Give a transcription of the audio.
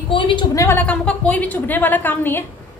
कोई भी चुभने वाला काम होगा, कोई भी चुभने वाला काम नहीं है।